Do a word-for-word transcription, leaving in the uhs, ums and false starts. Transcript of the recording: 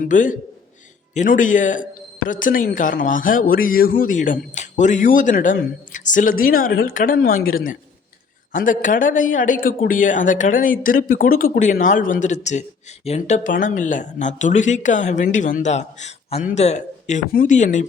முன்பு என்னுடைய பிரச்சனையின் காரணமாக ஒரு யகூதியிடம், ஒரு யூதனிடம் சில தீனார்கள் கடன் வாங்கியிருந்தேன். அந்த கடனை அடைக்கக்கூடிய, அந்த கடனை திருப்பி கொடுக்கக்கூடிய நாள் வந்துடுச்சு. என்கிட்ட பணம் இல்லை. நான் தொழுகைக்காக வேண்டி வந்தால் அந்த யகூதி என்னை.